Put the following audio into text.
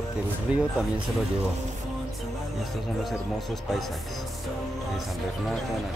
Que el río también se lo llevó. Y estos son los hermosos paisajes de San Bernardo.